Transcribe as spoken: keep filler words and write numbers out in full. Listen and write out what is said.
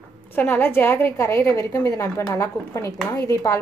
So நல்லா jaggery கரையிற வரைக்கும் இதை நம்ம நல்லா குக் பண்ணிக்கலாம். இது இப்போ.